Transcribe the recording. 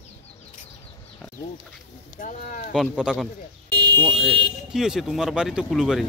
কোন কথা কোন, কি হয়েছে? তোমার বাড়ি তো কুলুবাড়ি।